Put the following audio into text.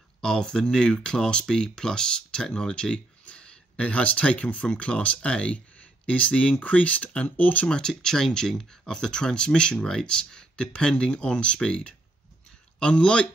Of the new Class B plus technology it has taken from Class A is the increased and automatic changing of the transmission rates depending on speed. Unlike